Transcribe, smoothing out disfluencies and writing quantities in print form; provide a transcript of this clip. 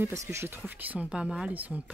Parce que je trouve qu'ils sont pas mal, ils sont